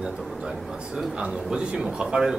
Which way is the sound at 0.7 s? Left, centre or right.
Centre.